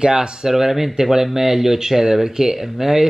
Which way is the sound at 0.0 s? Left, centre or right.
Right.